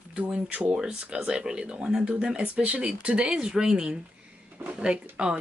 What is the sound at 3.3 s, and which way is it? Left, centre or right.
Speech, centre.